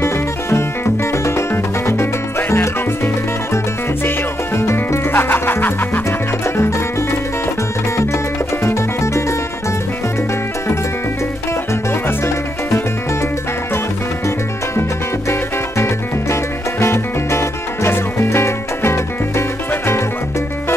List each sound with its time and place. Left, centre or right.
0.0 s music: left
4.6 s music: left
8.6 s music: left
16.8 s music: left